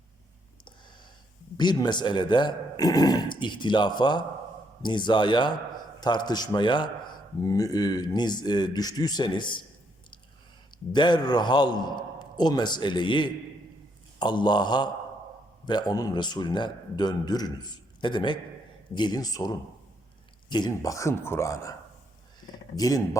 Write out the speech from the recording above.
Bir meselede ihtilafa, nizaya, tartışmaya düştüyseniz derhal o meseleyi Allah'a ve onun Resulüne döndürünüz. Ne demek? Gelin sorun. Gelin bakın Kur'an'a. Gelin.